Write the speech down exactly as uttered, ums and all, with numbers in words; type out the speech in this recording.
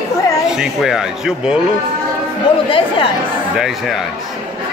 Cinco reais. Cinco reais. E o bolo? Bolo dez reais. Dez reais.